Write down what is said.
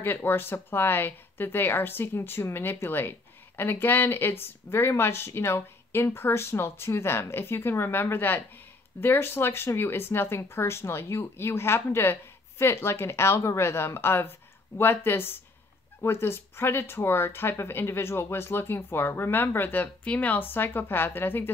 Or supply that they are seeking to manipulate. And again, it's very much, you know, impersonal to them. If you can remember that their selection of you is nothing personal. You happen to fit like an algorithm of what this predator type of individual was looking for. Remember, the female psychopath, and I think